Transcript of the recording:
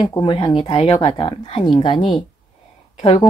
꿈을 향해 달려가던 한 인간이 결국